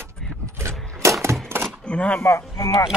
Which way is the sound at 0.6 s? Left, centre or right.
Right.